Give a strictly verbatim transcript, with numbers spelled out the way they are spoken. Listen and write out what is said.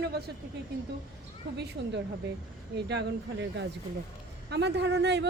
বছর থেকে কিন্তু খুবই সুন্দর হবে এই ড্রাগন ফলের গাছগুলো। আমার ধারণা।